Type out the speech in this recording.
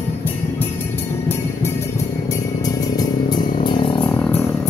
(no speech)